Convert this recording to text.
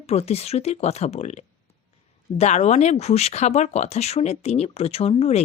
প্রতিশ্রুতির কথা বললে। দারোয়ানের ঘুষ খাবার কথা শুনে তিনি প্রচণ্ড রেগে।